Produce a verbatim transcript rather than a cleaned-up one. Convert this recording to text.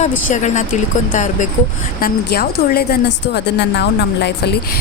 ವಿಷಯಗಳನ್ನ ತಿಳ್ಕೊತಾ ಇರಬೇಕು. ನಮ್ಗೆ ಯಾವ್ದು ಒಳ್ಳೇದು ಅನ್ನಿಸ್ತು ಅದನ್ನು ನಾವು ನಮ್ಮ ಲೈಫಲ್ಲಿ.